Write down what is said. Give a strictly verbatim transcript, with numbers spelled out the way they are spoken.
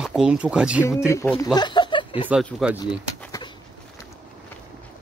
Kolum çok acıyor bu tripodla. Esra çok acıyor.